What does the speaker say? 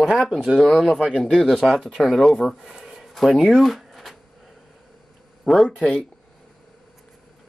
What happens is, and I don't know if I can do this, I have to turn it over. When you rotate